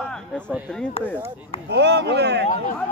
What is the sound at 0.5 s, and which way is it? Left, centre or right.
Speech, centre.